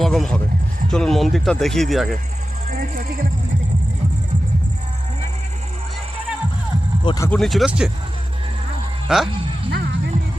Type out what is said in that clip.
সমাগম হবে। চলুন মন্দিরটা দেখিয়ে দিই আগে। ও ঠাকুর নিয়ে চলে এসছে? হ্যাঁ।